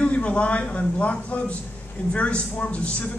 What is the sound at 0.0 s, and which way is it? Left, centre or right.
A man's voice, left.